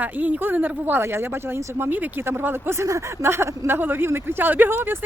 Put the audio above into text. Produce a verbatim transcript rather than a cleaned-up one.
І ніколи не нервувала. Я, я бачила інших мамів, які там рвали коси на, на, на голові, вони кричали: "Бігом, я